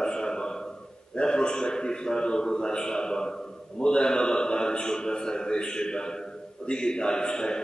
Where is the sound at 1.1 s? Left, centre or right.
Left.